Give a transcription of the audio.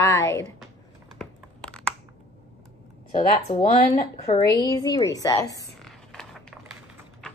Ride. So that's one crazy recess.